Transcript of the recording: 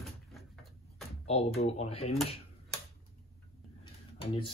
All the boot on a hinge, and you'd